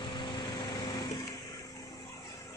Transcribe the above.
(no speech)